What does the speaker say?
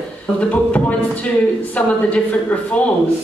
The book points to some of the different reforms.